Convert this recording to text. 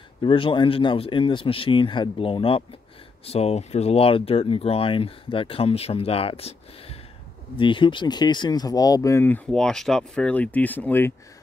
The original engine that was in this machine had blown up, so there's a lot of dirt and grime that comes from that. The hoops and casings have all been washed up fairly decently.